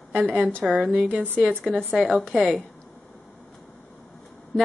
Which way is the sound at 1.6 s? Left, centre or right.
Centre.